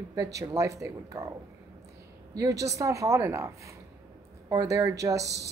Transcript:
You bet your life they would go. You're just not hot enough. Or they're just